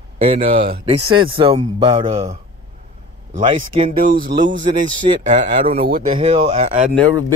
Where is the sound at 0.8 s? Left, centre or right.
Centre.